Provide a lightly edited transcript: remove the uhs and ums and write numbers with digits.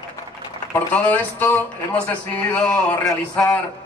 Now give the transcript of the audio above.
Por todo esto, hemos decidido realizar